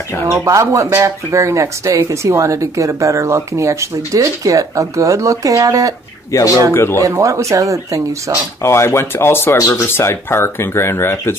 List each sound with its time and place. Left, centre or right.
0.3 s speech: right
6.3 s speech: left
6.7 s speech: left
7.0 s speech: right
8.6 s speech: left
9.5 s speech: left
9.8 s speech: left